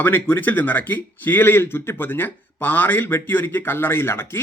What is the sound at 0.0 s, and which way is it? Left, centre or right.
A man's voice, left.